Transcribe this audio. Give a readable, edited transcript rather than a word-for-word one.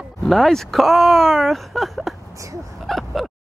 Nice car.